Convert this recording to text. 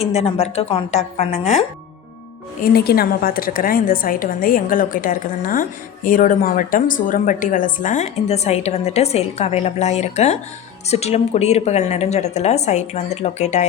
இந்த நம்பருக்கு காண்டாக்ட் பண்ணுங்கள். இன்றைக்கி நம்ம பார்த்துட்ருக்கிற இந்த சைட்டு வந்து எங்கே லொக்கேட்டாக இருக்குதுன்னா, ஈரோடு மாவட்டம் சூரம்பட்டி வலசில் இந்த சைட்டு வந்துட்டு சேல்க்கு அவைலபிளாக இருக்குது. சுற்றிலும் குடியிருப்புகள் நிறைஞ்ச இடத்துல சைட் வந்துட்டு லொக்கேட்டாக.